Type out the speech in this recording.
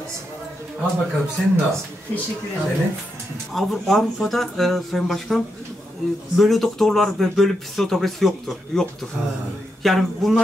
Al bakalım senin de al. Teşekkür ederim. Senin? Avrupa'da Sayın Başkanım böyle doktorlar ve böyle fizyoterapist yoktur. Yoktur. Yani bunlar.